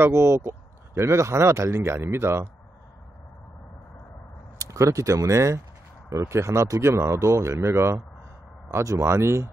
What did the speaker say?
하고 열매가 하나가 달린 게 아닙니다. 그렇기 때문에 이렇게 하나 두 개만 나눠도 열매가 아주 많이.